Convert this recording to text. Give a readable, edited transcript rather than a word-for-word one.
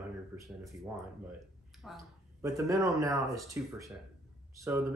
100% if you want, but wow. But the minimum now is 2%. So the